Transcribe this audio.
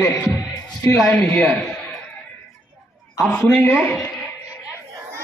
Still I am here. आप सुनेंगे?